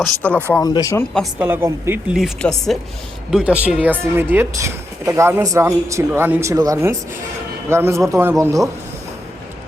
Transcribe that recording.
10তলা foundation, 5তলা complete, lift আছে, দুইটা সিঁড়ি আছে ইমিডিয়েট। এটা গার্মেন্টস রানিং ছিল, গার্মেন্টস বর্তমানে বন্ধ।